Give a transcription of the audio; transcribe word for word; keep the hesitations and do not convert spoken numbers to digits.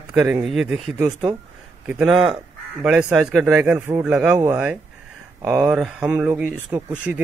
करेंगे। ये देखिए दोस्तों, कितना बड़े साइज का ड्रैगन फ्रूट लगा हुआ है और हम लोग इसको कुछ ही दिन।